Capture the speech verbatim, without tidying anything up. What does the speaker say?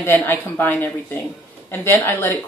And then I combine everything. And then I let it